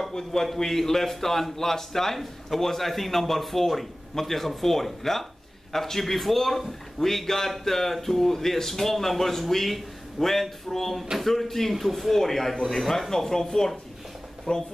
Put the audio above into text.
With what we left on last time. It was, I think, number 40. ܡܛܝܚ ܠ40، ܠܐ؟ ܐܚܟܝ before we got to the small numbers, we went from 13 to 40, I believe, right? No, from 40. From